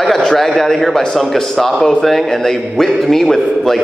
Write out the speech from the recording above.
I got dragged out of here by some Gestapo thing and they whipped me with like